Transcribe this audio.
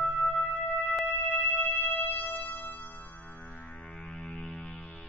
(no speech)